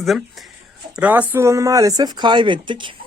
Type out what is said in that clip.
Rahatsız olanı maalesef kaybettik.